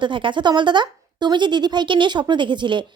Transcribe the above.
থাকে, আচ্ছা তমাল দাদা, তুমি যে দিদিভাইকে নিয়ে স্বপ্ন দেখেছিলে,